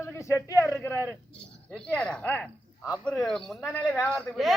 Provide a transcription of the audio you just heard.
செட்டியார் இருக்கிறாரு. செட்டியாரா? அவரு முந்தா நாளே வியாபாரத்துக்கு.